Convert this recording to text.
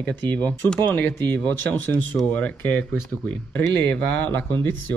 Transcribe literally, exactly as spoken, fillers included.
Negativo. Sul polo negativo c'è un sensore che è questo qui. Rileva la condizione.